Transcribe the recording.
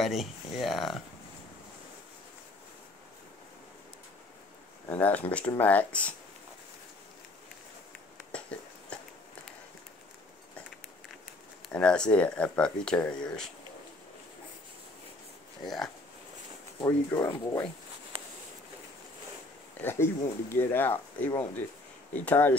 Yeah. And that's Mr. Max. And that's it, at Puppy Terriers. Yeah. Where you going, boy? He want to get out. He tired of